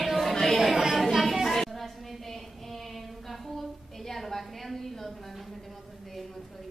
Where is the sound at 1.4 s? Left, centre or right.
Centre.